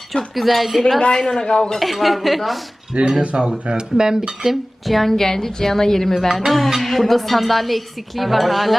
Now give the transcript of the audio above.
Çok güzeldi biraz. Gelin Kaynana kavgası var burada. Eline sağlık hayatım. Ben bittim. Cihan geldi. Cihan'a yerimi verdim. Burada sandalye eksikliği var hala.